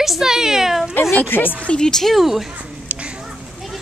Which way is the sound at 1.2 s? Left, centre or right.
Left.